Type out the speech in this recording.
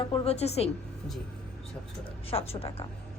পড়বে হচ্ছে সেম। জি, 700 টাকা। 700 টাকা।